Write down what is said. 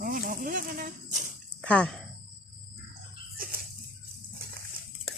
อ๋อดอกเลือกนะ ค่ะ